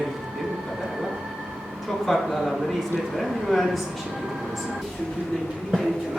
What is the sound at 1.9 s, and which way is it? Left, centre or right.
Speech, centre.